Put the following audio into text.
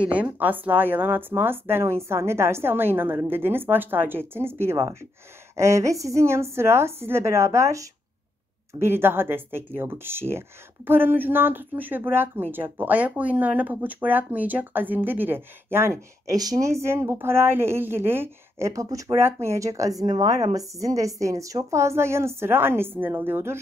Asla yalan atmaz. Ben o insan ne derse ona inanırım dediğiniz, baş tacı ettiğiniz biri var. Ve sizin yanı sıra sizle beraber biri daha destekliyor bu kişiyi. Bu paranın ucundan tutmuş ve bırakmayacak. Bu ayak oyunlarına pabuç bırakmayacak azimde biri. Yani eşinizin bu parayla ilgili pabuç bırakmayacak azimi var ama sizin desteğiniz çok fazla. Yanı sıra annesinden alıyordur.